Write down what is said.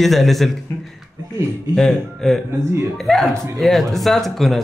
የት አለ ስልክ? እነዚህ እሳት እኮ ናት።